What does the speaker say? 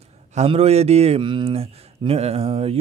हाम्रो यदि।